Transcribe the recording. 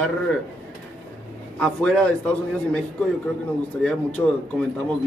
Afuera de Estados Unidos y México, yo creo que nos gustaría mucho, comentamos.